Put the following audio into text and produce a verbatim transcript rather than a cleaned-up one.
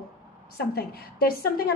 something. There's something.